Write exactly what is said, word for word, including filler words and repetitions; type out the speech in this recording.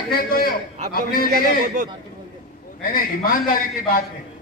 तो अपने लिए नहीं नहीं, ईमानदारी की बात है।